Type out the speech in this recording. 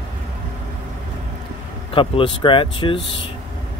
Couple of scratches.